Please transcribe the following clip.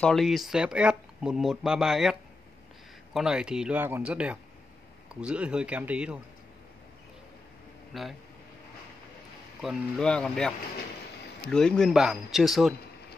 Sony CFS 1133S. Con này thì loa còn rất đẹp, củ giữa hơi kém tí thôi. Đấy. Còn loa còn đẹp, lưới nguyên bản chưa sơn.